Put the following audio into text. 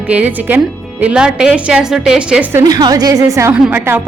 KG chicken ఇలా taste చేస్తూ taste చేస్తూనే చేసేసాం అనమాట.